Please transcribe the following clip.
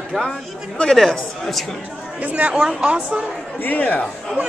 God. Look at this. Isn't that awesome? Yeah. I want